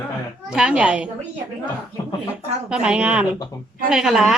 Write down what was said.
ช้างใหญ่ ผ้าไหมงามไทยขลา